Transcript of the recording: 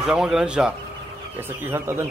Já uma grande já. Essa aqui já não tá dando.